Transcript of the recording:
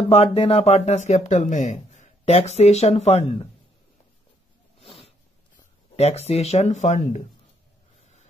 बांट देना partners capital में। Taxation fund, taxation fund.